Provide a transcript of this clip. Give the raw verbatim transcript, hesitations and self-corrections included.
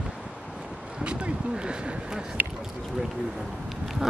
How do they do this in plastic like this red ribbon?